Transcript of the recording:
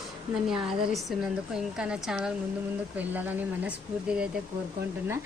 నన్ను ఆదరిస్తున్నందుకు. ఇంకా నా ఛానల్ ముందు ముందుకు వెళ్ళాలని మనస్ఫూర్తిగా అయితే కోరుకుంటున్నా.